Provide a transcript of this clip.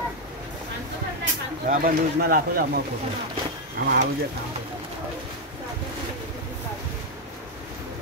બરાબર ન્યૂઝમાં રાખો છો અમારો ફોટો. આમાં આવું છે કામ.